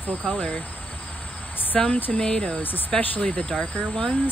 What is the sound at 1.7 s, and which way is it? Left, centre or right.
Speech, centre.